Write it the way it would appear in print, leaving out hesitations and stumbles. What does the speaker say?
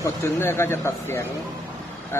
กด tuner ก็จะตัดเสียง